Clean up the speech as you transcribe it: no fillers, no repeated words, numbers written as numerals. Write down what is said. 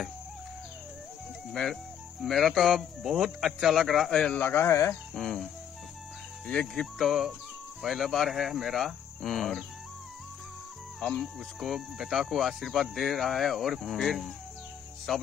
मेरा तो बहुत अच्छा लगा है। ये गिफ्ट तो पहला बार है मेरा। और हम उसको बेटा को आशीर्वाद दे रहा है और फिर सब।